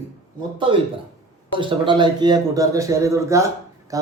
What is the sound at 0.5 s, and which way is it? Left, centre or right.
A man's voice, centre.